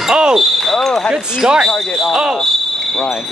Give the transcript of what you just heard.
Oh! Oh, had an easy target on, Good start. Oh. Ryan.